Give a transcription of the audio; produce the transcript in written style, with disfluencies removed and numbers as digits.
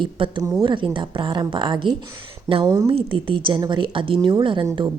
23ರಿಂದ ಪ್ರಾರಂಭ ಆಗಿ ನವಮಿ ತಿಥಿ ಜನವರಿ 17ರಂದು.